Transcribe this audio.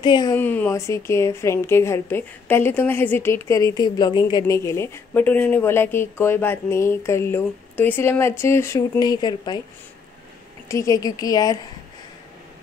थे हम मौसी के फ्रेंड के घर पे। पहले तो मैं हेजिटेट कर रही थी ब्लॉगिंग करने के लिए, बट उन्होंने बोला कि कोई बात नहीं, कर लो, तो इसीलिए मैं अच्छे से शूट नहीं कर पाई, ठीक है, क्योंकि यार।